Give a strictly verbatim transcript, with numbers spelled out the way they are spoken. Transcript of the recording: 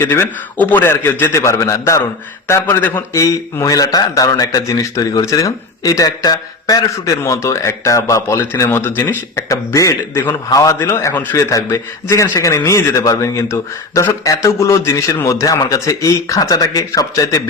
দিবেন, উপরে আর কেউ যেতে পারবে না। দারুণ। তারপরে দেখুন এই মহিলাটা দারুণ একটা জিনিস তৈরি করেছে। দেখুন এটা একটা প্যারাশুটের মতো একটা বা পলিথিনের মতো জিনিস, একটা বেড। দেখুন হাওয়া দিল, এখন শুয়ে থাকবে, যেখানে সেখানে নিয়ে যেতে পারবেন। কিন্তু দর্শক, এতগুলো জিনিসের মধ্যে আমার কাছে এই খাঁচাটাকে সবচাইতে।